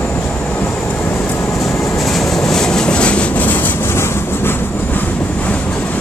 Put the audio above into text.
(no speech)